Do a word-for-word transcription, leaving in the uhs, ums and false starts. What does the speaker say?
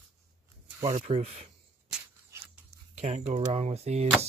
Waterproof. Can't go wrong with these.